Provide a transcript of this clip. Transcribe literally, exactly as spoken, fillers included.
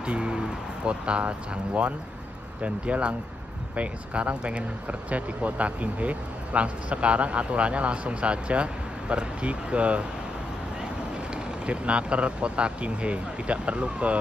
Di kota Changwon dan dia lang pe- sekarang pengen kerja di kota Gimhae. Lang- sekarang aturannya langsung saja pergi ke Depnaker kota Gimhae, tidak perlu ke.